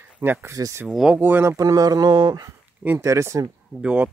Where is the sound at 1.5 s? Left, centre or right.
Right.